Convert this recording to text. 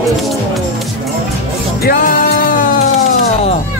Ja!